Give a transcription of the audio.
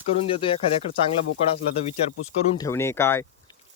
करून देतो. एखाद्याकडे चांगला बोकड असला तर विचारपूस करून ठेवणे काय.